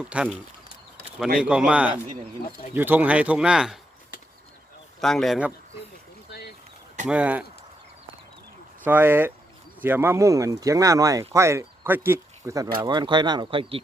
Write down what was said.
ทุกท่าน วันนี้ก็มา อยู่ทงไฮทงหน้า ต่างแดนครับ เมื่อ ซอยเสียมามุ่งกันเถียงหน้าหน่อย ค่อยค่อยกิกกุสันว่าว่ามันค่อยนั่งหรอกค่อยกิก